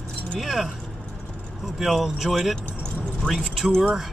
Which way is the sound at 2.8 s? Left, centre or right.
Centre.